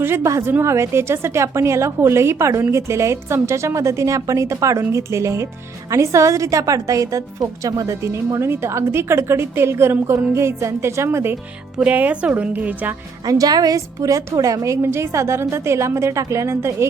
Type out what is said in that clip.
भाजून व्हाव्यात याच्यासाठी आपण याला होलही पाडून घेतलेले आहेत. चमच्याच्या मदतीने आपण इथं पाडून घेतलेले आहेत आणि सहजरित्या पाडता येतात फोकच्या मदतीने. म्हणून इथं अगदी कडकडीत तेल गरम करून घ्यायचं आणि त्याच्यामध्ये पुऱ्या या सोडून घ्यायच्या. आणि ज्यावेळेस पुऱ्या थोड्या एक म्हणजे साधारणतः तेलामध्ये टाकल्यानंतर एक